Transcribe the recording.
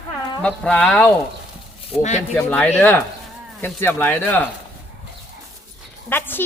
มะพร้าว โอ้แคลเซียมหลายเด้อแคลเซียมหลายเด้อ ดัชชี